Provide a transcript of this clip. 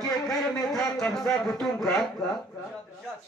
کے گھر میں تھا قبضہ بتوں کا۔